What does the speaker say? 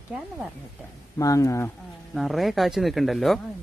പറഞ്ഞിട്ടാണ്. മാങ്ങ നിറയെ കായ്ച്ചു നിൽക്കണ്ടല്ലോ.